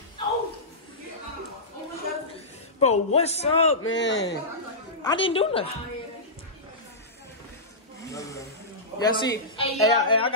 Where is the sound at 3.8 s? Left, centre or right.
Left.